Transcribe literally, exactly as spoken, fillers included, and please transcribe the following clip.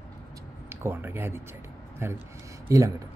කෝනර් එක හැදිච්ච හැටි. හරි. ඊළඟට.